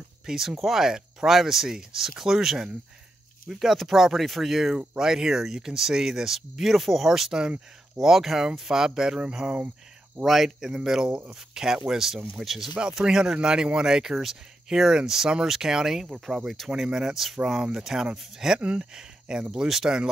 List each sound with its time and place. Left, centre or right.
0.3 s speech: centre
10.2 s speech: centre
13.0 s speech: right
16.4 s speech: centre
16.7 s speech: centre
18.6 s speech: right